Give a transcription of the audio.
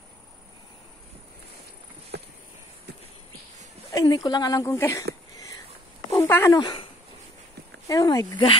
Ay, hindi ko lang alam kung paano. Oh my God.